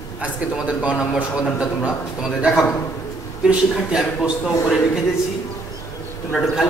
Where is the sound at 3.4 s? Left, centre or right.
Centre.